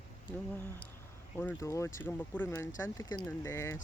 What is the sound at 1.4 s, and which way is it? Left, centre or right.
Speech, centre.